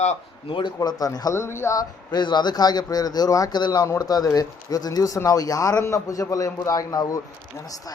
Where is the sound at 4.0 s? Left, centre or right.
Left.